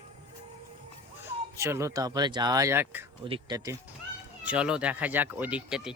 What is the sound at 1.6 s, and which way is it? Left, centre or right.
Speech, centre.